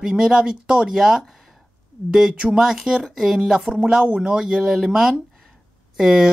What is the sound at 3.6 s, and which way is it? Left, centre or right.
Speech, centre.